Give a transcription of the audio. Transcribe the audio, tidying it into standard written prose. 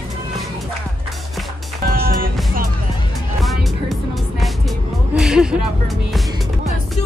My personal snack table put out for me.